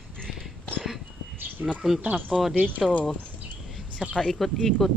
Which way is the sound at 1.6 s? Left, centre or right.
Right.